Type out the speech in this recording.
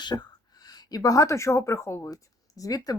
І багато чого приховують. Звідти.